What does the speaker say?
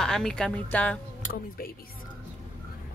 A mi camita con mis babies.